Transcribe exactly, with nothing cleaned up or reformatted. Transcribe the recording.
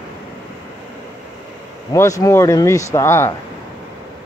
Much more than meets the eye.